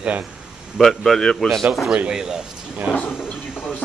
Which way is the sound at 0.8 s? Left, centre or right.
Centre.